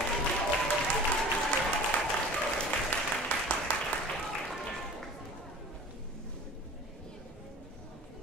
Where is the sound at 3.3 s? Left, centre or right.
Left.